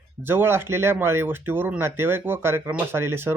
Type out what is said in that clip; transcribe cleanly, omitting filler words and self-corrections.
जवळ असलेल्या माळी वस्तीवरून नातेवाईक व कार्यक्रमास आलेले सर्व.